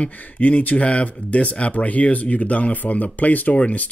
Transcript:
You need to have this app right here. You can download from the Play Store and it's